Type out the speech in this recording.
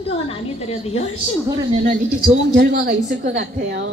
병은 아니더라도 열심히 걸으면 이렇게 좋은 결과가 있을 것 같아요.